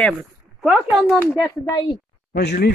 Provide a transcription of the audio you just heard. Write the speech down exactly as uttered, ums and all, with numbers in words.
Qual que é o nome dessa daí? Angelim.